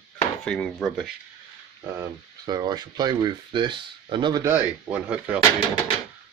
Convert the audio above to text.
I'm feeling rubbish. So I shall play with this another day when hopefully I feel